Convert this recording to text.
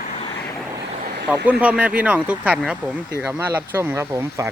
ขอบคุณพ่อแม่พี่น้องทุกท่านครับผมที่เข้ามารับชมครับผมฝาก